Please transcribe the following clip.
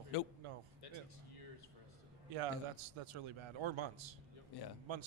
Nope. No. That takes years for us to do. Yeah, that's really bad. Or months. Yeah. Months.